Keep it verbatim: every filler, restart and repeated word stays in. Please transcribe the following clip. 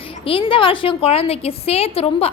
இந்த வருஷம் குழந்தைக்கு சேர்த்து ரொம்ப.